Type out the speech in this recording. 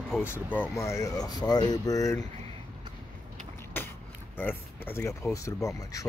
Posted about my Firebird. I think I posted about my truck.